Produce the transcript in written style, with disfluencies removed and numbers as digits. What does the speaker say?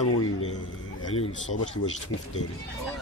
يعني الصعوبات اللي واجهتكم في الدوري.